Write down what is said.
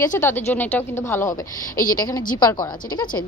আছে, তাদের জন্য এটাও কিন্তু ভালো হবে। এই যেটা এখানে জিপার করা আছে, ঠিক আছে।